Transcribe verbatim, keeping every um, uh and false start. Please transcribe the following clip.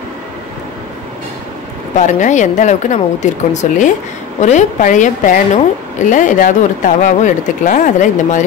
பாருங்கள் எந்த அளவுக்கு நம்ம ஊற்றிருக்கோம்னு சொல்லி. ஒரு பழைய பேனோ இல்லை ஏதாவது ஒரு தவாவோ எடுத்துக்கலாம். அதில் இந்த மாதிரி.